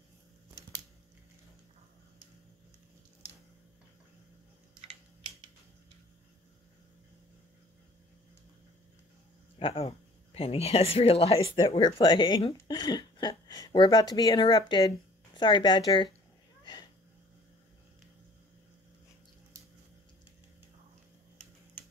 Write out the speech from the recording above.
Uh-oh. Penny has realized that we're playing. We're about to be interrupted. Sorry, Badger.